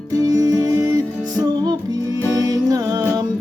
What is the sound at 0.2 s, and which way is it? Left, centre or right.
Music, right.